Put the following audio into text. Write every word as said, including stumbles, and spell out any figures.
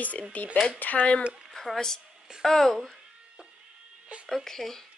The bedtime process. Oh. Okay.